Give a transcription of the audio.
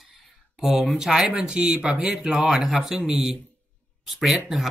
ผมใช้บัญชีประเภทรอนะครับ ซึ่งมี spread นะครับ